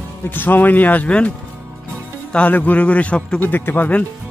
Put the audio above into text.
একটু সময় নিয়ে আসবেন, তাহলে ঘুরে ঘুরে সবটুকু দেখতে পারবেন।